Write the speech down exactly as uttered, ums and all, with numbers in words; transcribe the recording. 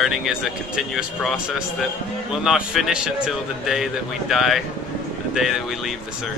Learning is a continuous process that will not finish until the day that we die, the day that we leave this earth.